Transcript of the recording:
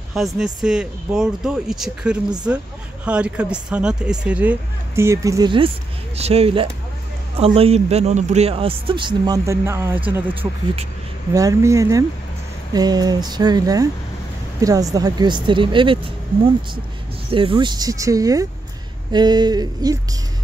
Haznesi bordo, içi kırmızı, harika bir sanat eseri diyebiliriz. Şöyle alayım, ben onu buraya astım. Şimdi mandalina ağacına da çok yük vermeyelim. Şöyle biraz daha göstereyim. Evet, mum ruj çiçeği ilk.